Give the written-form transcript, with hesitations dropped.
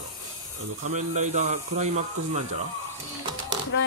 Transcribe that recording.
仮面ライダークライマックスなんちゃら。クラ。